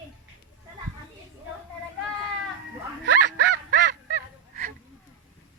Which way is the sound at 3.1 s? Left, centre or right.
Right.